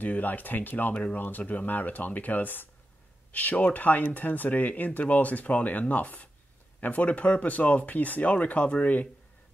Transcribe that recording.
Do like 10-kilometer runs or do a marathon, because short high intensity intervals is probably enough. And for the purpose of PCR recovery,